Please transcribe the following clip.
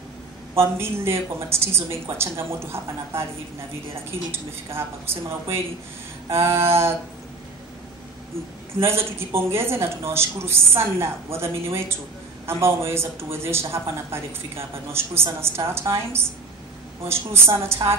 Kwa mbinde, kwa matatizo mengi, kwa changamoto hapa na pale, hivi na vile, lakini tumefika hapa. Kusema la kweli, tunaweza tujipongeze na tunawashukuru sana wadhamini wetu ambao wameweza kutuwezesha hapa na pale kufika hapa. Tunawashukuru sana Star Times, tunawashukuru sana.